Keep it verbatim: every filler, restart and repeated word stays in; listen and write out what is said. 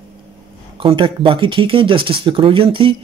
Contact बाकी ठीक है, जस्ट इस पर कोरोजन थी।